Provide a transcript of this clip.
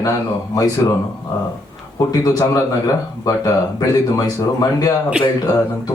ನಾನು ಮೈಸೂರವನು. ಹುಟ್ಟಿದ್ದು ಚಾಮರಾಜನಗರ, ಬಟ್ ಬೆಳೆದಿದ್ದು ಮೈಸೂರು. ಮಂಡ್ಯ ಬೆಲ್ಟ್ ನಂಗೆ.